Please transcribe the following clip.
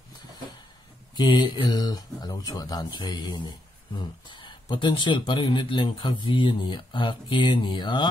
KL alo chhuah dan chu hei hi ni. Potential per unit length kha V ani a, K ani a.